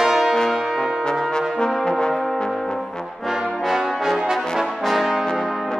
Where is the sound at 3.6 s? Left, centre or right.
Centre.